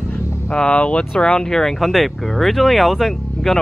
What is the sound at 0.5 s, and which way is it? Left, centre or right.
Speech, centre.